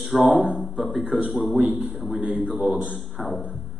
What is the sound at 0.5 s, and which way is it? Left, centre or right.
A man's voice, centre.